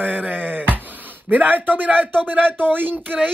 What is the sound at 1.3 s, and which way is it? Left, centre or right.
A man's voice, right.